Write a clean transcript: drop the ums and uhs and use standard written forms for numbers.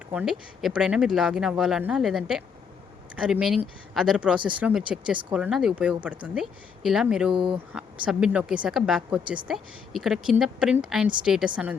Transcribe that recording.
పెట్టుకోండి. ఎప్పుడైనా మీరు లాగిన్ అవ్వాలన్నా లేదంటే రిమైనింగ్ అదర్ ప్రాసెస్లో మీరు చెక్ చేసుకోవాలన్నా అది ఉపయోగపడుతుంది. ఇలా మీరు సబ్మిట్ నొక్కేసాక బ్యాక్ వచ్చేస్తే ఇక్కడ కింద print and status అని ఉంది.